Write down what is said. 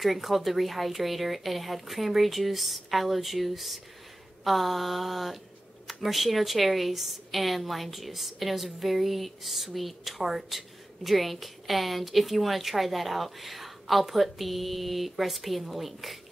drink called the Rehydrator, and it had cranberry juice, aloe juice, maraschino cherries, and lime juice. And it was a very sweet, tart drink. And if you want to try that out, I'll put the recipe in the link.